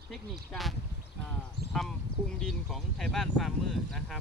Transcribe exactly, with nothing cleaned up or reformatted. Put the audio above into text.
เทคนิคการอ่าทำปรุงดินของไทยบ้านฟาร์มเมอร์นะครับ